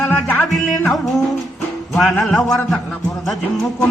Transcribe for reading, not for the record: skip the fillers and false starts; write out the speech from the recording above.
జాబిల్లి నవ్వు, వానల వరదల బురద జిమ్ముకున్న.